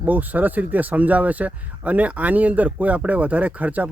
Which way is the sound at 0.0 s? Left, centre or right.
Right.